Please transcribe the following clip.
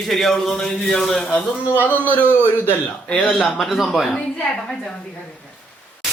ശരിയാവുള്ളൂ ശരിയാവുള്ളൂ. അതൊന്നും ഒരു ഇതല്ല, ഏതല്ല, മറ്റേ സംഭവമല്ല. ചേട്ടൻ വെച്ചാ മതി കറിയൊക്കെ.